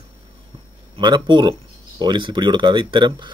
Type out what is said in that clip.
മനഃപൂർവ്വം പോലീസിൽ പിടികൊടുക്കാതെ ഇത്തരം